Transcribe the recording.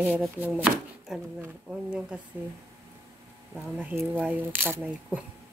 Hirap lang mag ano ng onion kasi baka mahiwa yung kamay ko.